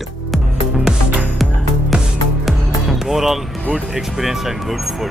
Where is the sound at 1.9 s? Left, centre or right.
Right.